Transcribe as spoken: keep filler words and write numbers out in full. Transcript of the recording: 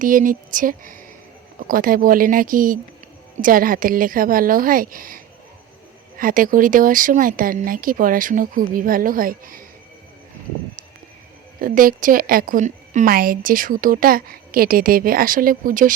দিয়ে নিচ্ছে। কথায় বলে নাকি, যার হাতের লেখা ভালো হয় হাতে খড়ি দেওয়ার সময় তার নাকি পড়াশুনো খুবই ভালো হয়। তো দেখছো এখন মায়ের যে সুতোটা কেটে দেবে, আসলে পুজো।